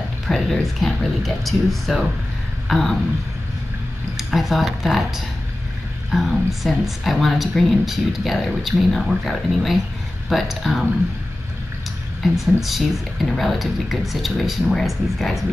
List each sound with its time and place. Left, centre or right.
0.3 s speech: centre
4.2 s speech: centre
12.2 s speech: centre